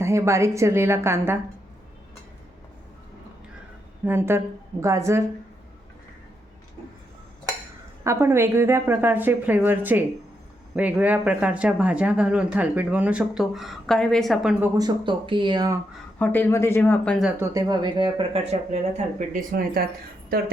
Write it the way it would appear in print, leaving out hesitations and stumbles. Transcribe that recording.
हे बारीक चिरलेला कांदा, नंतर गाजर. आपण वेगवेगळ्या प्रकारचे फ्लेवरचे वेगवेगळ्या प्रकारच्या भाज्या घालून थालीपीठ बनवू शकतो. काही वेळेस आपण बघू शकतो की हॉटेलमध्ये जेव्हा आपण जातो तेव्हा वेगवेगळ्या प्रकारचे आपल्याला थालीपीठ दिसून येतात. तर.